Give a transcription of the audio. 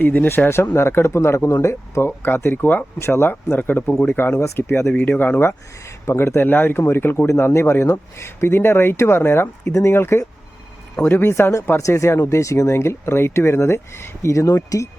ഇതിന് ശേഷം നറുക്കെടുപ്പും നടക്കുന്നുണ്ട്. അപ്പോൾ കാത്തിരിക്കുക, ഇൻഷാല്ലാ നറുക്കെടുപ്പും കൂടി കാണുക, സ്കിപ്പ് ചെയ്യാതെ വീഡിയോ കാണുക. പങ്കെടുത്ത എല്ലാവർക്കും ഒരിക്കൽ കൂടി നന്ദി പറയുന്നു. അപ്പോൾ ഇതിന്റെ റേറ്റ് പറഞ്ഞുതരാം. ഇത് നിങ്ങൾക്ക് ഒരു പീസാണ് പർച്ചേസ് ചെയ്യാൻ ഉദ്ദേശിക്കുന്നതെങ്കിൽ റേറ്റ് വരുന്നത് 200.